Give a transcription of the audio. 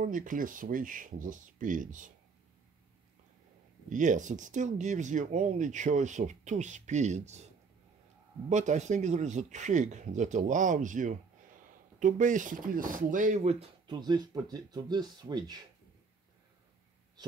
Electronically switch the speeds. Yes, it still gives you only choice of two speeds, but I think there is a trick that allows you to basically slave it to this switch.